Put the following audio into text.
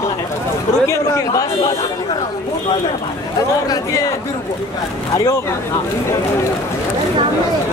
रुकिए रुकिए, बस बस सर रुकिए। हरिओम।